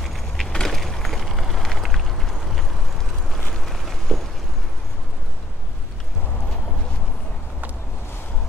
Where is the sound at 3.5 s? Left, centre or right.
Centre.